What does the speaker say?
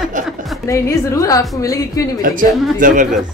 नहीं नहीं, जरूर आपको मिलेगी, क्यों नहीं मिलेगी? अच्छा, जबरदस्त।